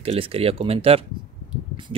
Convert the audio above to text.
Que les quería comentar.